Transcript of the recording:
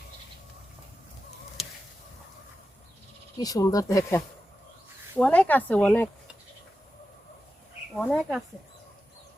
কি সুন্দর দেখেন, অনেক আছে, অনেক অনেক আছে।